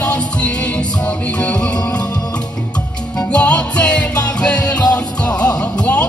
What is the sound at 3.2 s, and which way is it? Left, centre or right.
Music, centre.